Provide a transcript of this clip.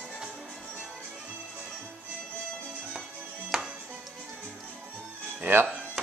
Yep.